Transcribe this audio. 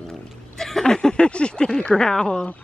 She did a growl.